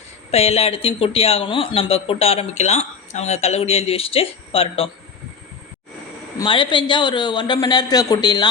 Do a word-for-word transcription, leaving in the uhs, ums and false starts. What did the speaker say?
இப்போ எல்லா இடத்தையும் கூட்டி ஆகணும். நம்ம கூட்ட ஆரம்பிக்கலாம். அவங்க கள்ளுக்குடி எழுதி வச்சுட்டு வரட்டும். மழை பெஞ்சால் ஒரு ஒன்றரை மணி நேரத்தில் கூட்டிடலாம்.